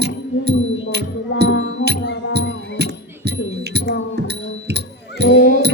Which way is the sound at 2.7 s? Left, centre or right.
Right.